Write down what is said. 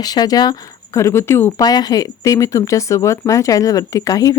अशा ज्या घरगुती उपाय आहे ते मी तुमच्यासोबत माझ्या चॅनलवरती काही.